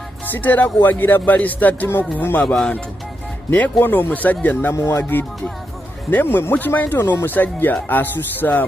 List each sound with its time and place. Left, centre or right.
0.3 s speech: left
2.4 s speech: centre
3.4 s speech: left